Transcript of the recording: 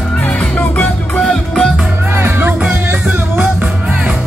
Luwe, luwe, luwe. Luwe, Yesu, luwe.